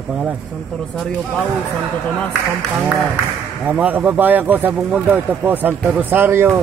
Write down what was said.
Pangalan? Santo Rosario, Pau, Santo Tomas, Pampanga. Mga kababayan ko sa buong mundo, ito po Santo Rosario.